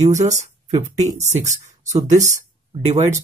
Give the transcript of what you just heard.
Gives us 56. So this divides.